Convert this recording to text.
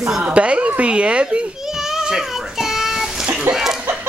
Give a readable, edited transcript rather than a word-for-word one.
Baby, Abby. Take a break.